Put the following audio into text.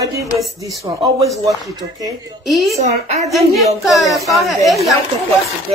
Already rinsed this one. Always wash it, okay? So I'm adding the ogbono and the dry pepper together.